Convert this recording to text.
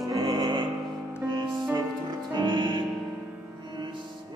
ისევ.